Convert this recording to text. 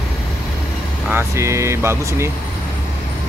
Masih bagus ini.